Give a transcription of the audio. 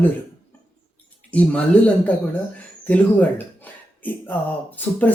ఈ మల్లులంతా కూడా తెలుగు వాళ్ళు.